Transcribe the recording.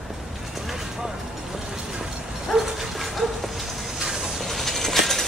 We're at the park. Where are you?